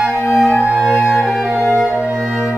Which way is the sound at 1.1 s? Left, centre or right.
Centre.